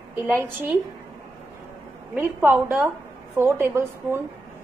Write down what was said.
इलायची, milk powder 4 tablespoon.